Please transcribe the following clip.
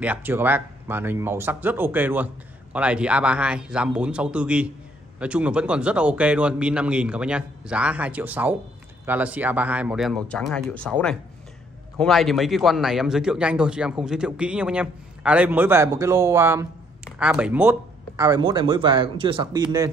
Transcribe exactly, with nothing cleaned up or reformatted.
Đẹp chưa các bác? Màn hình màu sắc rất ok luôn. Con này thì A ba hai, RAM bốn sáu tư gi ga. Nói chung là vẫn còn rất là ok luôn, pin năm nghìn các bác nhá. Giá hai triệu sáu. Galaxy A ba hai màu đen màu trắng hai triệu sáu này. Hôm nay thì mấy cái con này em giới thiệu nhanh thôi chứ em không giới thiệu kỹ nha các anh em. À đây mới về một cái lô A bảy mốt, A bảy mốt này mới về cũng chưa sạc pin lên.